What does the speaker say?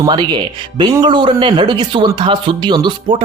ಸುಮಾರಿಗೆ ಬೆಂಗಳೂರನ್ನೇ ನಡುಗಿಸುವಂತಹ ಸುದ್ದಿಯೊಂದು ಸ್ಫೋಟ.